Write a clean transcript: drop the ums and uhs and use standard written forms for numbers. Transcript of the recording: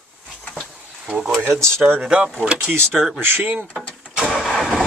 We'll go ahead and start it up. We're a key start machine.